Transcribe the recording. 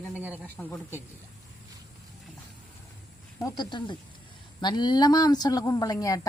ഉണ്ടെങ്കിൽ കഷ്ണം കൊടുക്കുകയും ചെയ്യാം. മൂത്തിട്ടുണ്ട്. നല്ല മാംസമുള്ള കുമ്പളങ്ങ.